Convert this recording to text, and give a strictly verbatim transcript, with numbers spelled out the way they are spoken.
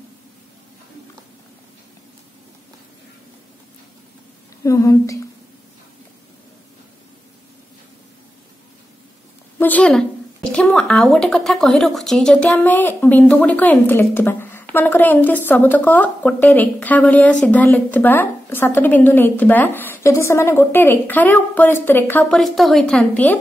ନୁହନ୍ତି। ବୁଝିହେଲା? ଏଠି ମୁଁ ଆଉ ଗୋଟେ କଥା କହି ରଖୁଛି, ଯଦି ଆମେ ବିନ୍ଦୁ ଗୁଡ଼ିକ ଏମିତି ଲେଖିଥିବା, ମନେକର ଏମିତି ସବୁତକ ଗୋଟେ ରେଖା ଭଳିଆ ସିଧା ଲେଖିଥିବା, ସାତଟି ବିନ୍ଦୁ ନେଇଥିବା, ଯଦି ସେମାନେ ଗୋଟେ ରେଖାରେ ଉପରିସ୍ଥ ରେଖା ଉପରିସ୍ଥ ହୋଇଥାନ୍ତି।